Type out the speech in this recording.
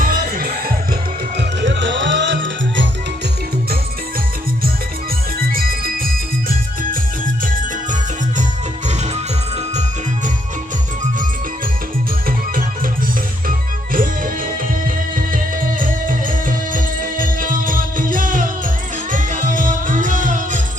એ મોજ.